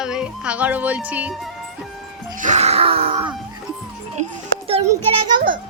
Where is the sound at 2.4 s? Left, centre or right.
Right.